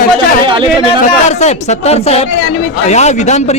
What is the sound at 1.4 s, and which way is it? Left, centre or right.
Speech, left.